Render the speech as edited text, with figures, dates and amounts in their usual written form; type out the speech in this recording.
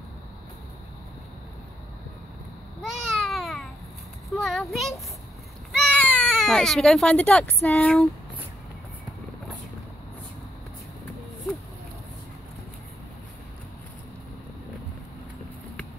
Right, should we go and find the ducks now?